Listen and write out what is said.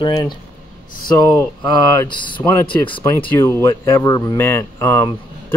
So I just wanted to explain to you what ever meant.